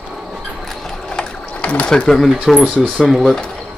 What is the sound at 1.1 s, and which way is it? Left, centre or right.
Sewing machine, left.